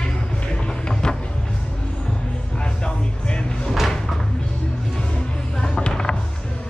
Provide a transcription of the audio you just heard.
Ah, mi sento.